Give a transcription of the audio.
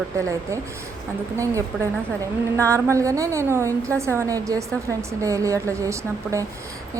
రొట్టెలు అయితే. అందుకనే ఇంకెప్పుడైనా సరే నార్మల్గానే నేను ఇంట్లో 7-8 చేస్తా ఫ్రెండ్స్ డైలీ. అట్లా చేసినప్పుడే.